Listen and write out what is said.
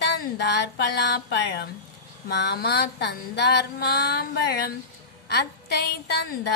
தந்தார் பலாப்பழம், மாமா தந்தார் மாம்பழம், அத்தை தந்தார்.